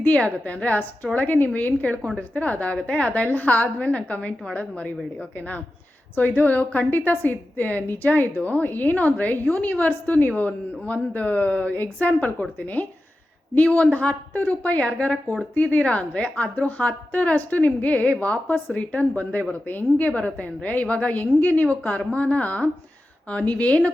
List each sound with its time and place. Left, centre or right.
0.0 s a woman's voice: left
6.1 s a woman's voice: left